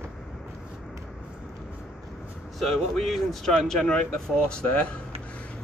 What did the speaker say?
So what we're using to try and generate the force there